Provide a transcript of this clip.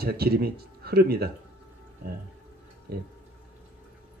기름이 흐릅니다. 예. 예.